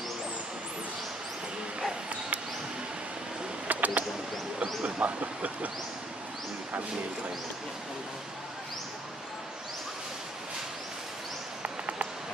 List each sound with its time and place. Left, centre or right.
3.6 s bird: right
4.8 s speech: right
11.6 s a sound: right